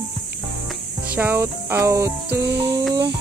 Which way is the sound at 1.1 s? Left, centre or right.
Centre.